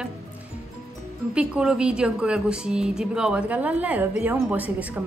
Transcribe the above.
Un piccolo video ancora così di prova tra l'allero e vediamo un po' se riesco a